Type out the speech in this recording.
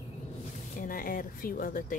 And I add a few other things.